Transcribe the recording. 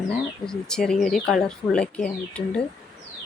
ഒരു ചെറിയൊരു കളർഫുള്ളൊക്കെ ആയിട്ടുണ്ട്.